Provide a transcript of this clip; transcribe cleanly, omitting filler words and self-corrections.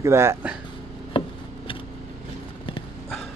Look at that.